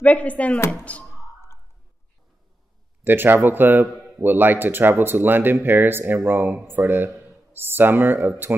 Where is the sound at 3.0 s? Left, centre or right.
Right.